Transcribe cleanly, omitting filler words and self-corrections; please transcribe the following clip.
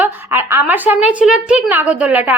আর আমার সামনেই ছিল ঠিক নাগরদোল্লাটা।